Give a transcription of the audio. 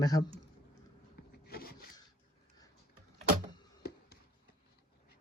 นะครับ